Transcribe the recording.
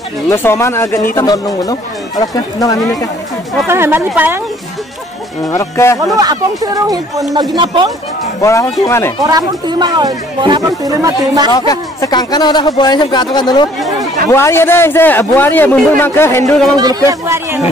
No soman aga nitom doldung ngolu. Odokké nok aminé ka? Ngokké Hemali Payeng. Odokké. Ngolu apong tírung hin nogin apong. Poro apong tímané? Poro apong tíma, poro apong tíma, tíma. Odokké, sé kangkan oda buari sém katoka nolu. Buari édé, sé buari mímbír mangké hendur kamang bulukké.